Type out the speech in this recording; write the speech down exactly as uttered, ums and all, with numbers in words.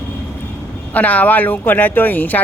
અને આવા લોકોને તો હિંસા.